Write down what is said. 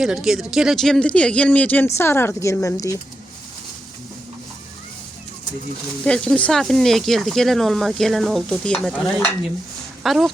Gelir gelir. Geleceğim dedi ya, gelmeyeceğimse arardı gelmem diye. Ne diyeceğimi Belki misafirliğe geldi, gelen olmaz, gelen oldu diyemedim. Arayın yengemi. Arıyor.